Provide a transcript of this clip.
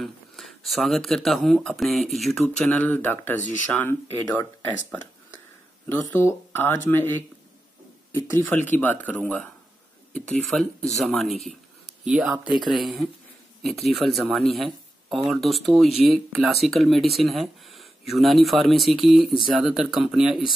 स्वागत करता हूं अपने YouTube channel doctor Zeeshan A.S पर। दोस्तों आज मैं एक इत्रीफल की बात करूंगा, इत्रीफल ज़मानी की। ये आप देख रहे हैं इत्रीफल ज़मानी है और दोस्तों ये क्लासिकल मेडिसिन है। यूनानी फार्मेसी की ज़्यादातर कंपनियां इस